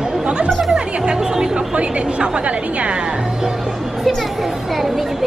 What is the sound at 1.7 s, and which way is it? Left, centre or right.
A woman's voice, right.